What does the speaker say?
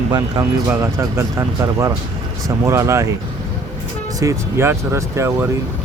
बांधकाम विभागाचा गलथान कारभार समोर आला आहे. तसेच याच रस्त्यावरील.